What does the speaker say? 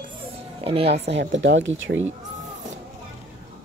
And they also have the doggy treats.